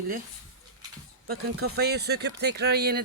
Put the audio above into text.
Bakın kafayı söküp tekrar yeni.